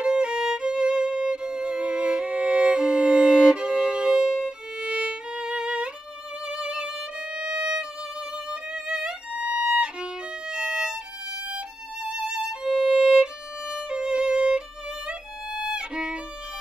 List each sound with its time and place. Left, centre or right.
0.0 s violin: centre
6.4 s music: centre
7.3 s violin: centre